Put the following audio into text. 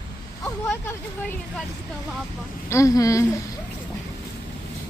Ого, яка в нього гігантська лапа. Угу.